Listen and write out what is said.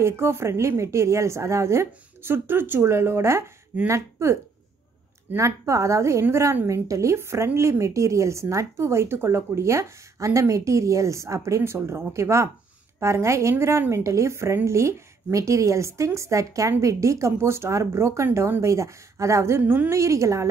Echo friendly materials, அதாவது சுற்றுச்சூழலோட நட்பு, அதாவது environmentally friendly materials, நட்பு வைத்து கொள்ளக்கூடிய அந்த மெட்டீரியல்ஸ் அப்படின்னு சொல்கிறோம். ஓகேவா? பாருங்கள், environmentally friendly materials, things that can be decomposed or broken down by the, அதாவது நுண்ணுயிரிகளால்.